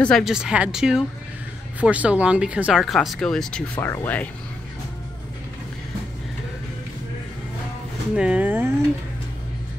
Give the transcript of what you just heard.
Because I've just had to for so long because our Costco is too far away. And then